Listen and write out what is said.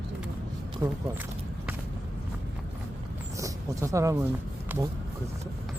그럴 것 같아. 저 사람은 뭐,